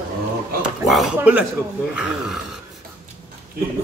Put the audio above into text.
와, 헛벌레 지금.